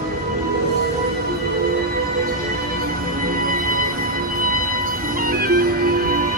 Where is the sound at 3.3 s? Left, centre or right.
Right.